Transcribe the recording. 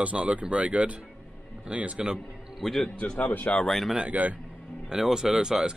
It's not looking very good. I think it's gonna, we did just have a shower rain a minute ago, and it also looks like it's